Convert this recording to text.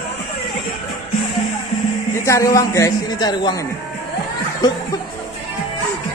Ini cari uang guys, ini cari uang ini.